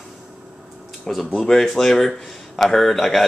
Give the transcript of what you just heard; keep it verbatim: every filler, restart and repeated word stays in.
It was a blueberry flavor. I heard, like I.